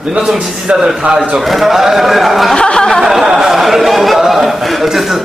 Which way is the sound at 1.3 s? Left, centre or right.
Centre.